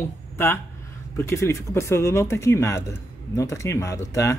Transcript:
Tá? Porque significa que o processador não tá queimado. Não tá queimado, tá?